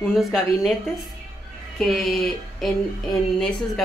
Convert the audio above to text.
Unos gabinetes que en esos